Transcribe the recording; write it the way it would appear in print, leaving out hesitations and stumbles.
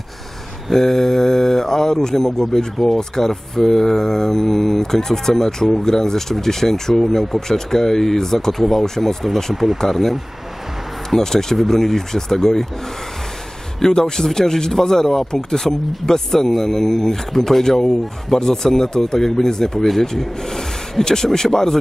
A różnie mogło być, bo Oskar w końcówce meczu, grając jeszcze w 10, miał poprzeczkę i zakotłowało się mocno w naszym polu karnym. Na szczęście wybroniliśmy się z tego i udało się zwyciężyć 2-0, a punkty są bezcenne. No, jakbym powiedział bardzo cenne, to tak jakby nic nie powiedzieć. I cieszymy się bardzo.